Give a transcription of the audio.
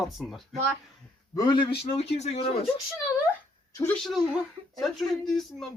Atsınlar. Var. Böyle bir şınavı kimse göremez. Çocuk şınavı. Çocuk şınavı mı? Sen çocuk değilsin lan.